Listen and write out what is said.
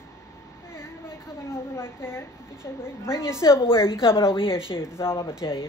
Yeah, everybody coming over like that. Bring your silverware. You coming over here, shoot. That's all I'm gonna tell you.